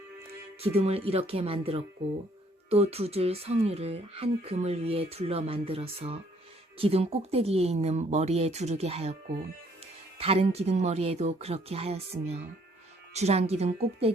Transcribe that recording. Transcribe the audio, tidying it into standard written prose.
기둥을 이렇게 만들었고 또 두 줄 석류를 한 그물 위에 둘러 만들어서 기둥 꼭대기에 있는 머리에 두르게 하였고 다른 기둥 머리에도 그렇게 하였으며 주랑 기둥 꼭대기.